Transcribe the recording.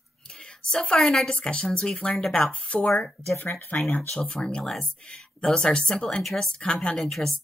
So far in our discussions, we've learned about four different financial formulas. Those are simple interest, compound interest,